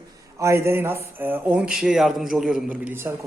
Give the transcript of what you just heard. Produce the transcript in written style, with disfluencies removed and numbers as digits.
Ayda en az 10 kişiye yardımcı oluyorumdur bilişsel.